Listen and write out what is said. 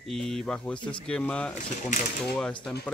Y bajo este esquema se contrató a esta empresa.